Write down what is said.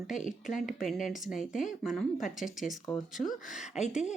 ఇట్లాంటి పెండెంట్స్ని అయితే మనం పర్చేస్ చేసుకోవచ్చు. అయితే.